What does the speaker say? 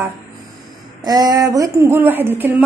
بغيت نقول واحد الكلمة.